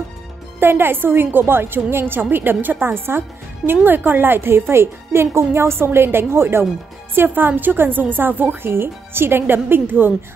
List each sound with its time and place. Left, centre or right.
0.6 s a woman's voice: right